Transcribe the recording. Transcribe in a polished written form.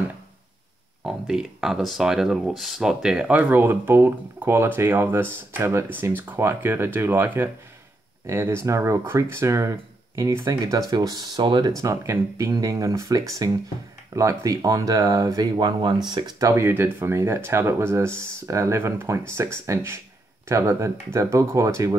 On the other side, a little slot there. Overall, the build quality of this tablet seems quite good. I do like it. There's no real creaks or anything. It does feel solid. It's not bending and flexing like the Onda V116W did for me. That tablet was a 11.6 inch tablet. The build quality